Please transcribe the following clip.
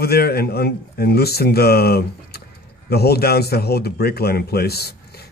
Over there and loosen the hold downs that hold the brake line in place.